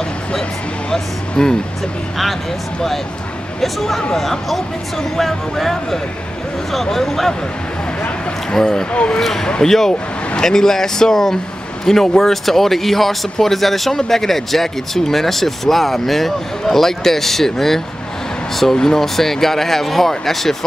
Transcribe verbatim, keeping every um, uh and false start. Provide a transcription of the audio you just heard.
Clips lost, mm. to be honest, but it's whoever. I'm open to whoever, wherever. It's all good, whoever. Word. Well, yo, any last um, you know, words to all the E-Heart supporters out there? Show them the back of that jacket too, man. That shit fly, man. I like that shit, man. So, you know what I'm saying? Gotta have heart. That shit fly.